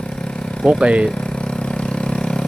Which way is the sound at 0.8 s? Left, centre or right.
Right.